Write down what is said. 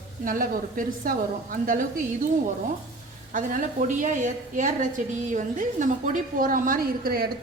நல்ல ஒரு பெருசாக வரும். அந்த அளவுக்கு இதுவும் வரும். அதனால் கொடியாக ஏறுற செடி வந்து நம்ம கொடி போகிற மாதிரி இருக்கிற.